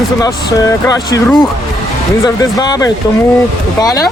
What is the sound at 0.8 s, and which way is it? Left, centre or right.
Speech, centre.